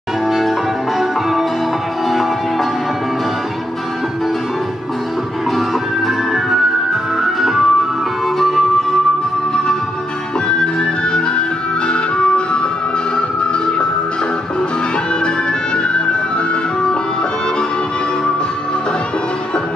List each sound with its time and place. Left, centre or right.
6.0 s music: centre
10.6 s music: left